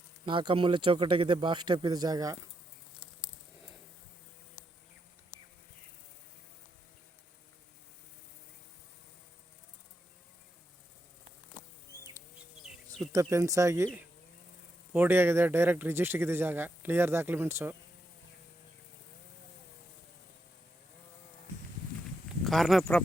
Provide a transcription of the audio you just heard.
ನಾಲ್ಕು ಮೂಲೆ ಚೌಕಟ್ಟಾಗಿದೆ, ಬಾಕ್ಸ್ ಟೈಪ್ ಇದೆ ಜಾಗ. ಸುತ್ತ ಫೆನ್ಸ್ ಆಗಿ ಪೋಡಿ ಆಗಿದೆ. ಡೈರೆಕ್ಟ್ ರಿಜಿಸ್ಟ್ರಿಗಿದೆ ಜಾಗ, clear documents. Corner.